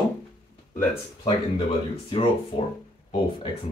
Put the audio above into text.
Let's plug in the value 0 for both x and